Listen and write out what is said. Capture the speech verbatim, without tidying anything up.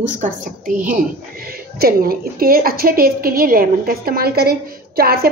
Use कर सकते हैं। चलिए, टे, अच्छे टेस्ट के लिए लेमन का इस्तेमाल करें। चार से।